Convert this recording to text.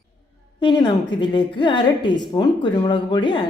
ഇനി നമുക്കിതിലേക്ക് 1/2 ടീസ്പൂൺ കുരുമുളക് പൊടി.